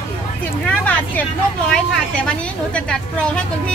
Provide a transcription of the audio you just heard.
15 บาท 7 ลูก100ค่ะ แต่วันนี้หนูจะจัดโปรให้คุณพี่